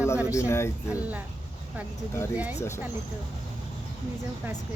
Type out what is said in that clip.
আল্লাহ যদি নেয়, আল্লাহ পাক যদি দেয় তারই ইচ্ছা সব। তাহলে তো নিজেও কাজ।